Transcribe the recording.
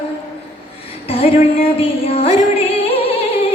തരുൾ നബിയാരുടെ.